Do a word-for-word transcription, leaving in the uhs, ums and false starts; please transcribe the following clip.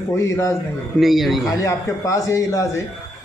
कोई इलाज नहीं है। नहीं है, नहीं है। खाली आपके पास ये इलाज है।